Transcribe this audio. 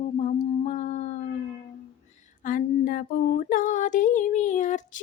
మమ్మా. అన్నపూర్ణాదేవి.